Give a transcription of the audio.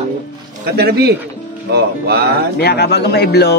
Kanta na, B. Oh, one. Miya ka bago mai-blow.